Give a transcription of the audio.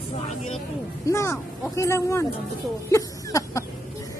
No, okay lang man.